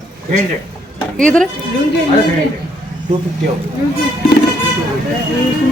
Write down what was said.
300. ಇದ್ರ? 250.